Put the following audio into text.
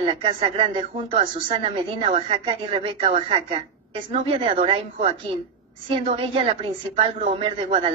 La Casa Grande junto a Susana Medina Oaxaca y Rebeca Oaxaca. Es novia de Adoraim Joaquín, siendo ella la principal groomer de Guadalajara.